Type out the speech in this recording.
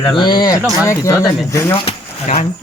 કેટલો માલ પીધો તમે? ચાલ.